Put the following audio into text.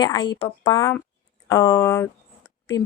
आई पप्पा.